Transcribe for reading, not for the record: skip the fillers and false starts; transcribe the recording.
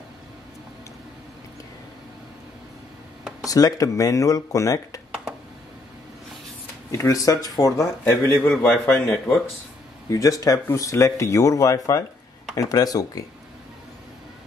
Select manual connect. It will search for the available Wi-Fi networks. You just have to select your Wi-Fi and press OK.